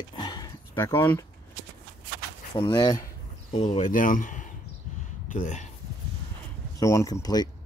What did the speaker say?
It's back on from there all the way down to there. So one complete.